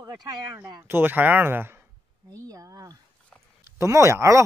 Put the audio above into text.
做个插样的。做个插样的呗。哎呀，都冒芽了。